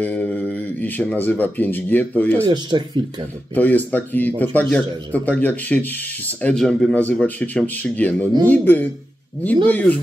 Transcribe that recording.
I się nazywa 5G, to jest... To jeszcze chwilkę dopiero. To jest taki, to tak jak sieć z Edge'em by nazywać siecią 3G. No niby już.